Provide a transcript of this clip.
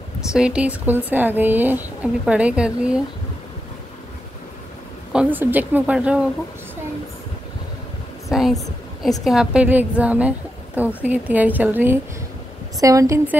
Sweety school से आ गई है, अभी पढ़ाई कर रही है। कौन से सब्जेक्ट में पढ़ रहे हो बाबू? साइंस। साइंस। इसके half yearly exam है तो उसी की तैयारी चल रही है। 17 से।